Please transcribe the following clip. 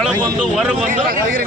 ಒಳಗೊಂದು ಹೊರಗೊಂದು.